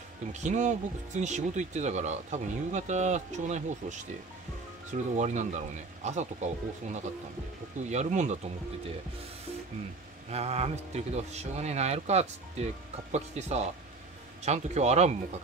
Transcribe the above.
でも昨日僕普通に仕事行ってたから、多分夕方町内放送して、それで終わりなんだろうね。朝とかは放送なかったんで、僕やるもんだと思ってて、うん。あー、雨降ってるけど、しょうがねえな、やるかっつって、カッパ着てさ、ちゃんと今日アラームもかけ